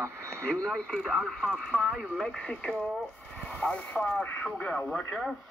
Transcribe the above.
United Alpha 5 Mexico Alpha Sugar, roger.